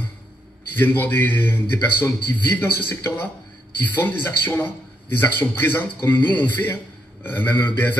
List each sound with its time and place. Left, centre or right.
0.7 s a man's voice: left